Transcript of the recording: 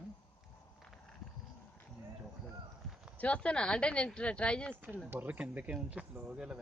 చూస్తున్నా అంటే నేను ట్రై చేస్తున్నా. బుర్ర కిందకే ఉంచి స్లోగా ఇలా.